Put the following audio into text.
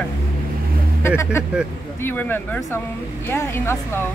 Do you remember some? Yeah, in Oslo.